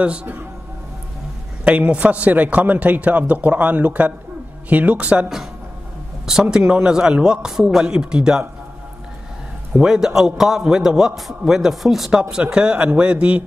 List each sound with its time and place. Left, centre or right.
0.0 s a man's voice: right
1.6 s a man's voice: right
6.4 s a man's voice: centre
9.8 s a man's voice: centre
12.2 s a man's voice: centre